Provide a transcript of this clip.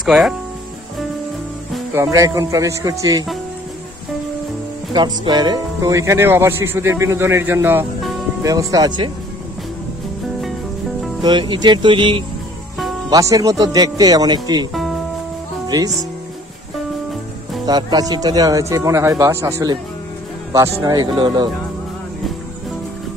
Square. তো আমরা এখন প্রবেশ করছি টার্ক স্কয়ারে। তো এখানেও আবার শিশুদের বিনোদনের জন্য ব্যবস্থা আছে। তো ইটের তৈরি বাঁশের মতো দেখতে এমন একটি ব্রিজ, তার প্রাচীরটা দেওয়া হয়েছে, মনে হয় বাঁশ, আসলে বাঁশ নয়, এগুলো হলো।